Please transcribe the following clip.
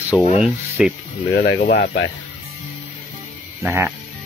สูง 10 หรืออะไรก็ว่าไป นะฮะ